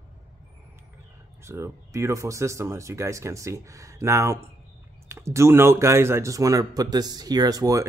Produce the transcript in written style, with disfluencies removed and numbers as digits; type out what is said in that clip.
It's a beautiful system, as you guys can see. Now, do note, guys, I just want to put this here as well.